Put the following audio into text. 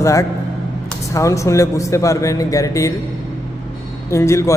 যাক, সাউন্ড শুনলে বুঝতে পারবেন গাড়িটির ইঞ্জিন।